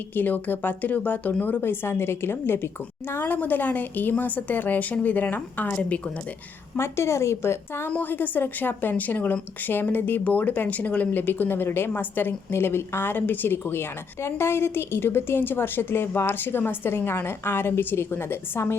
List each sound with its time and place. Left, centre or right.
0.1 s speech: left
6.7 s a woman's voice: left
7.9 s a woman's voice: left